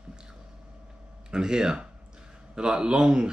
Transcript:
And here, they're like long